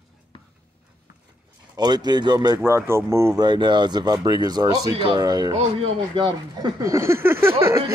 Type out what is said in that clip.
Only thing gonna make Rocco move right now is if I bring his RC car out here. Oh, he almost got him.